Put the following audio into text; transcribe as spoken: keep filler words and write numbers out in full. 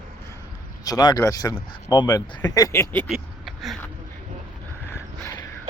Trzeba nagrać ten moment.